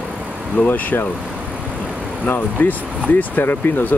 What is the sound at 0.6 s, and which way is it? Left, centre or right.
Speech, left.